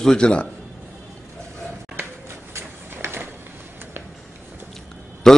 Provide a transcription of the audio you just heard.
సూచన.